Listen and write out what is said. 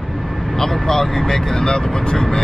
I'm gonna probably be making another one too, man.